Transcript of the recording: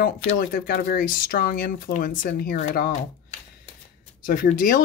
Don't feel like they've got a very strong influence in here at all. So if you're dealing